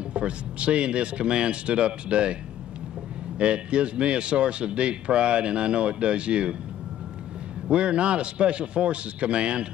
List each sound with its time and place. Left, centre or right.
0.1 s speech: right
3.3 s speech: right
7.7 s speech: right